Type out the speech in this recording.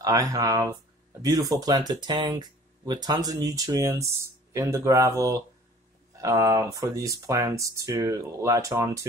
I have a beautiful planted tank with tons of nutrients in the gravel for these plants to latch onto.